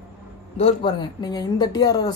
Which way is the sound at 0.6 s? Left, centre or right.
Centre.